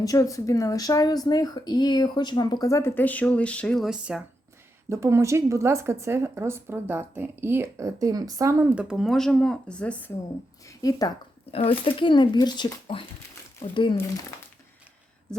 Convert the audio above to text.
Нічого собі не лишаю з них і хочу вам показати те, що лишилося. Допоможіть, будь ласка, це розпродати. І тим самим допоможемо ЗСУ. І так, ось такий набірчик. Ой, один він.